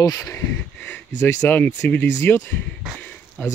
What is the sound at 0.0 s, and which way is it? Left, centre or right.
Speech, left.